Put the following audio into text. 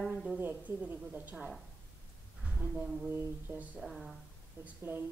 Do the activity with the child. And then we just explain.